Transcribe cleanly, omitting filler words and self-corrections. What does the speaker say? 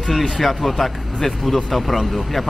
Czyli światło, tak zespół dostał prądu. Jak